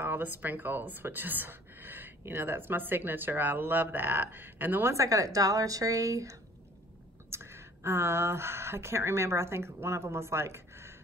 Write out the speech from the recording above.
All the sprinkles, which is, you know, that's my signature. I love that. And the ones I got at Dollar Tree, I can't remember. I think one of them was like